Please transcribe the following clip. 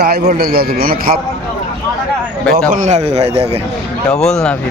High voltage বাছুর, মানে খাপ ডবল নাভি ভাই, দেখেন। ডবল নাভি।